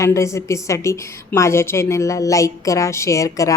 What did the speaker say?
रेसिपीजसाठी माझ्या चॅनलला लाईक करा, शेअर करा.